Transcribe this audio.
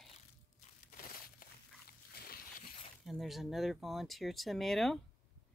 And there's another volunteer tomato.